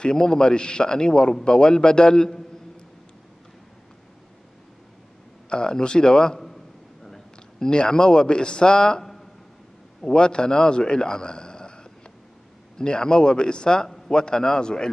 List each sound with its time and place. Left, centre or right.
0.0 s a man's voice: centre
5.5 s a man's voice: centre
10.0 s a man's voice: left
13.8 s a sound: centre
14.1 s a man's voice: centre